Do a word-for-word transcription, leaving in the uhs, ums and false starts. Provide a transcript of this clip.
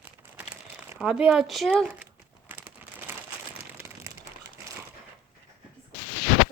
Abi açıl.